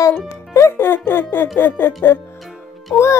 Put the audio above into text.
Wah.